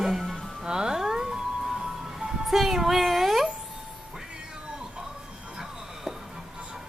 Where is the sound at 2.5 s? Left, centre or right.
Centre.